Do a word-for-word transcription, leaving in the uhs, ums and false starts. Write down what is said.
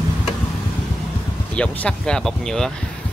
Võng sắt bọc nhựa.